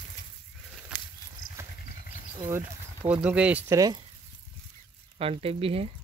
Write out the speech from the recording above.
और पौधों के इस तरह कांटे भी है।